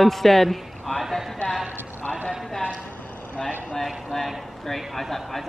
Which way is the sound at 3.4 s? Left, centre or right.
Centre.